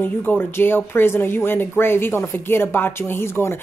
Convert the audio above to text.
You go to jail, prison, or you in the grave, he's going to forget about you, and he's going to